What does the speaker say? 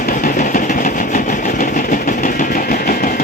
(no speech)